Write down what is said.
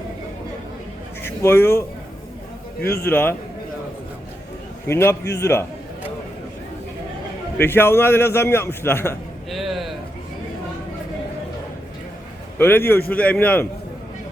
Küçük boyu 100 lira. Hünnap 100 lira. 5'e 10 lira zam yapmışlar. Öyle diyor şurada Emine Hanım.